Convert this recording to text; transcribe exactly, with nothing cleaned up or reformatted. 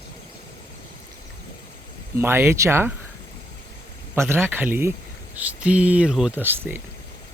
मायेच्या पदराखाली स्थिर होत असते.